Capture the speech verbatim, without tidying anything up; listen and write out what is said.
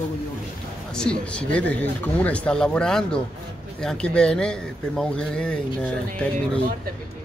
Ah, sì, si vede che il Comune sta lavorando e anche bene per mantenere in termini